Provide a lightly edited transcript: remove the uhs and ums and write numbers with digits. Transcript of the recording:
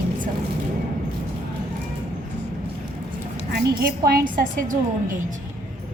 Inch. आणि हे points असे जुळवून घ्यायचे.